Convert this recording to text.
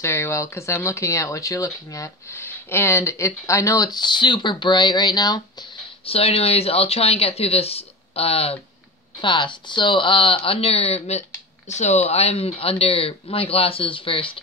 Very well, because I'm looking at what you're looking at, and I know it's super bright right now. So anyways, I'll try and get through this fast. So I'm under my glasses first.